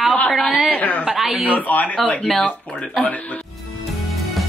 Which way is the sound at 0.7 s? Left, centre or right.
Left.